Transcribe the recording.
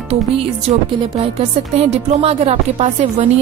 तो भी इस जॉब के लिए अप्लाई कर सकते हैं। डिप्लोमा अगर आपके पास है 1।